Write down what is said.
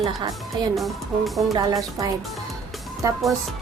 Lahat. Ayan o, Hong Kong dollars 5. Tapos,